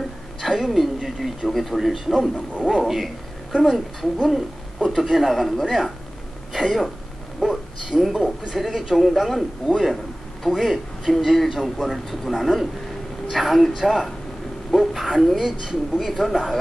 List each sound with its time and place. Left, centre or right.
0.4 s speech: centre
10.4 s speech: centre
15.4 s speech: centre